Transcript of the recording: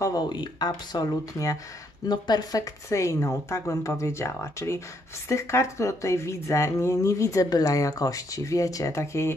I absolutnie no perfekcyjną, tak bym powiedziała. Czyli z tych kart, które tutaj widzę, nie widzę byle jakości, wiecie, takiej.